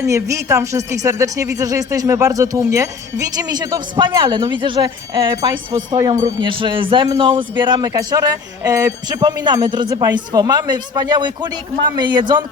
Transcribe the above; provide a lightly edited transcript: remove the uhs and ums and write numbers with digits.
Witam wszystkich serdecznie. Widzę, że jesteśmy bardzo tłumnie. Widzi mi się to wspaniale. No widzę, że Państwo stoją również ze mną, zbieramy kasiorę. Przypominamy, drodzy Państwo, mamy wspaniały kulik, mamy jedzonko.